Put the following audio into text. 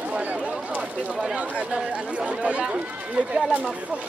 Le gars là, ma force.